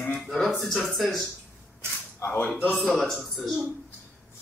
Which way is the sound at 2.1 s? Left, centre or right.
Left.